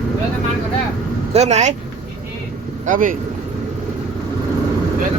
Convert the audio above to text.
เติมน้ำมันก่อนได้ เติมไหน ครับพี่ เติม